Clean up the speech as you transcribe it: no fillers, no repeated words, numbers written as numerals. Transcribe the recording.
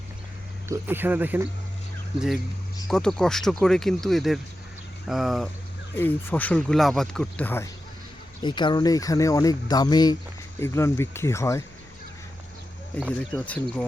তো এখানে দেখেন যে কত কষ্ট করে কিন্তু এদের এই ফসলগুলো আবাদ করতে হয়। এই কারণে এখানে অনেক দামে এগুলো বিক্রি হয়। এই যে দেখতে পাচ্ছেন গম।